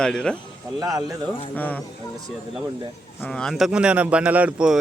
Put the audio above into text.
ఆడిరా? పల్లా ఆడలేదు, చేతిలో ఉండే. అంతకుముందు ఏమైనా బండలు ఆడిపో.